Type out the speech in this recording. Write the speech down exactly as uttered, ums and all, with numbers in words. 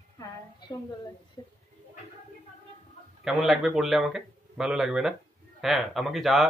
হ্যাঁ, সুন্দর লাগছে। কেমন লাগবে পড়লে আমাকে? ভালো লাগবে না? হ্যাঁ, আমাকে যা।